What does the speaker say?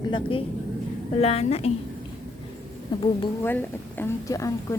Laki. Wala na eh. Nabubuwal at ang dyan ko.